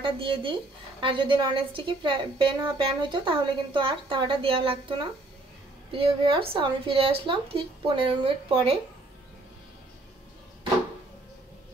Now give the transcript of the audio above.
দিয়ে দিই। আর যদি non sticky pan হতো তাহলে কিন্তু আর তাওয়াটা দেওয়া লাগতো না। প্রিয় ভিউয়ার্স, আমি ফিরে আসলাম ঠিক 15 মিনিট পরে।